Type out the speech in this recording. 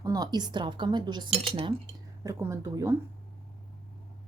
Воно із травками, дуже смачне. Рекомендую.